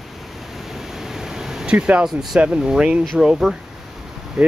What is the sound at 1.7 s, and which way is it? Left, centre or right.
Speech, right.